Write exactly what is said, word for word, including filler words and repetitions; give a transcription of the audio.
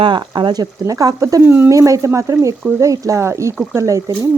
అలా చెప్తున్నా. కాకపోతే మేమైతే మాత్రం ఎక్కువగా ఇట్లా ఈ కుక్కర్లో అయితేనే.